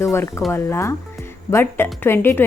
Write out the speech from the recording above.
Work వల్ల. But 2020.